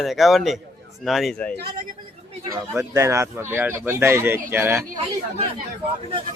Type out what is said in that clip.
ખબર નહીં, નાની સાઈઝ. બધાના હાથમાં બેલ્ટ બંધાય છે અત્યારે.